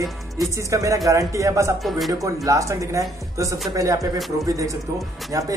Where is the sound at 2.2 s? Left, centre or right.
Right.